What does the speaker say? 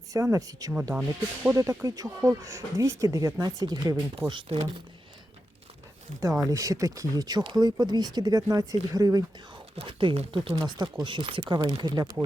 На всі чемодани підходить такий чохол, 219 гривень коштує. Далі ще такі є чохли по 219 гривень. Ух ти, тут у нас також щось цікавеньке для.